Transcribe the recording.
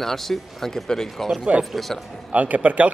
Anche per il Cosmoprof che sarà. Anche perché al